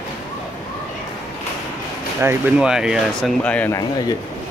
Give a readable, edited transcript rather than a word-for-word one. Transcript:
Đây bên ngoài sân bay Đà Nẵng là gì?